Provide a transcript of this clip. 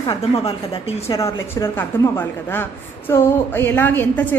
అర్థం అవ్వాలి కదా, టీచర్ are లెక్చరర్కి అర్థం అవ్వాలి కదా. సో ఎలాగ ఎంత.